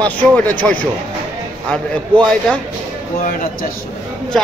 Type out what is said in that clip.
500, এটা 600। আর পোয়া এটা? পোয়াটা 400।